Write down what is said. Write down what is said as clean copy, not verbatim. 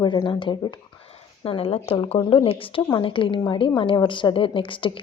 ಬಿಡೋಣ ಅಂತ ಹೇಳ್ಬಿಟ್ಟು ನಾನೆಲ್ಲ ತೊಳ್ಕೊಂಡು ನೆಕ್ಸ್ಟು ಮನೆ ಕ್ಲೀನಿಂಗ್ ಮಾಡಿ ಮನೆ ಒರೆಸೋದೇ ನೆಕ್ಸ್ಟ್.